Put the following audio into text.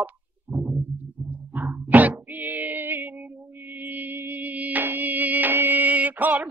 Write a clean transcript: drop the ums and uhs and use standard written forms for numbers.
백빈유이.